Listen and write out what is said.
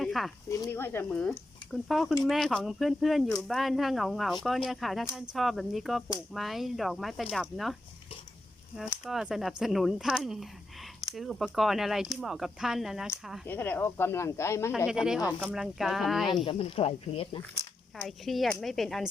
ค่ะ นิ่มนี่ไว้เสมอ คุณพ่อคุณแม่ของเพื่อนๆอยู่บ้านถ้าเหงาๆก็เนี่ยค่ะ ถ้าท่านชอบแบบนี้ก็ปลูกไม้ดอกไม้ประดับเนาะแล้วก็สนับสนุนท่าน ซื้ออุปกรณ์อะไรที่เหมาะกับท่านนะคะ เดี๋ยวก็ได้ออกกำลังกายมั้ง ท่านก็จะได้ออกกำลังกาย ทำงานก็มันคลายเครียดนะ คลายเครียดไม่เป็นอัล